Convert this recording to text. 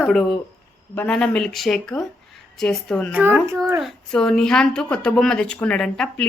ఇప్పుడు banana milk shake చేస్తూ ఉన్నాను. సో నిహాంత్ కొత్త బొమ్మ తెచ్చుకున్నాడంట.